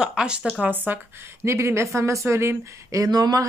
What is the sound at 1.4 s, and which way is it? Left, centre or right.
A woman's voice, right.